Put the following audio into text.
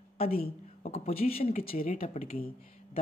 అది ఒక పొజిషన్కి చేరేటప్పటికి.